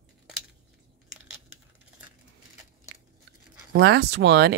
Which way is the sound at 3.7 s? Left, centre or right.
Right.